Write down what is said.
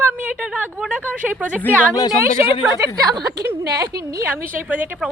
আমি এটা রাখবো না, কারণ সেই প্রজেক্টে আমি নেই, সেই প্রজেক্টে আমাকে নেয়নি, আমি সেই প্রজেক্টে।